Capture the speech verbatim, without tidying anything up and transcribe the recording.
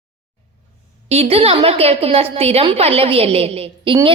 ഇത് നമ്മൾ കേൾക്കുന്ന സ്ഥിരം പല്ലവിയല്ലേ? ഇങ്ങനെ.